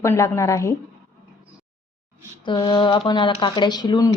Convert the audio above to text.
पण लागणार आहे. तर आपण आता काकड्या शिलून.